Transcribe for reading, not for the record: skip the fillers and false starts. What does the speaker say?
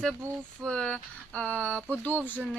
Це був подовжений.